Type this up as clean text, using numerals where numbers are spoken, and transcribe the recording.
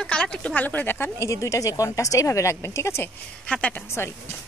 কালারটা একটু ভালো করে দেখান, এই যে দুইটা যে কন্ট্রাস্ট এইভাবে রাখবেন, ঠিক আছে? হাতাটা সরি।